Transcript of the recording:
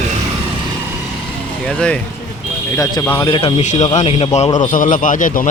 ঠিক আছে, এটা হচ্ছে বাঙালির একটা মিষ্টি দোকান, এখানে বড় বড় রসগোল্লা পাওয়া যায়, দমে।